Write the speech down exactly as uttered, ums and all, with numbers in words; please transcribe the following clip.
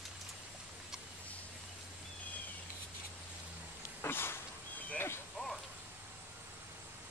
Possess farm.